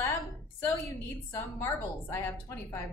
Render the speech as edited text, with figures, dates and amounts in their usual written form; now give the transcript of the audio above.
Lab, so you need some marbles. I have 25